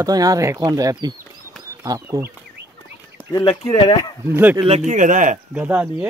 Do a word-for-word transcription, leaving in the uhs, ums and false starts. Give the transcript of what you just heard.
तो यहाँ रह कौन रहा है अभी आपको? ये लक्की रह रहा है, ये लक्की गधा है, गधा नहीं है।